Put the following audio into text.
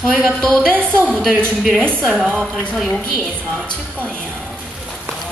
저희가 또 댄서 무대를 준비를 했어요. 그래서 여기에서 출 거예요.